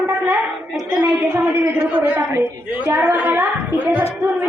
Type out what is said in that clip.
टाकलाय, तर नाही इतिहासामध्ये वेदरू करून टाकले. चार वाकाला इतिहासातून.